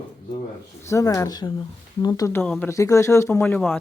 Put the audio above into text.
Завершено. Завершено. Ну то добре. Тільки лишилось помалювати.